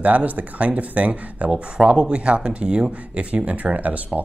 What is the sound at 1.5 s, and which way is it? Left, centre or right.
Speech, centre.